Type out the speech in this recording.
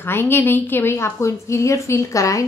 दिखाएंगे नहीं कि भाई आपको इंफीरियर फील कराएंगे।